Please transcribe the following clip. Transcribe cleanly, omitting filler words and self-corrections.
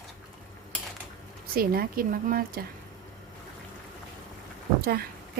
สีน่ากินมากๆจ้ะ จ้ะ